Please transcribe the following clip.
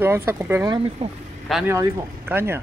Vamos a comprar una, mijo. Caña, dijo. Caña.